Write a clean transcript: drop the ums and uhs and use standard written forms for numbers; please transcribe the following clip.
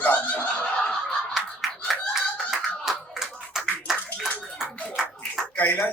Kailash.